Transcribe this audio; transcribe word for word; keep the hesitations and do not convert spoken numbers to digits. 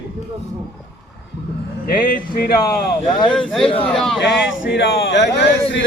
జై శ్రీరామ్, జై శ్రీరామ్, జై శ్రీరామ్. జై.